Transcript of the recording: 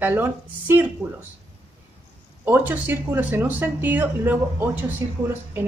Talón, círculos. 8 círculos en un sentido y luego 8 círculos en